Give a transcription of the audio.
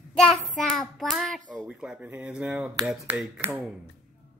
That's a brush. Oh, we clapping hands now? That's a comb.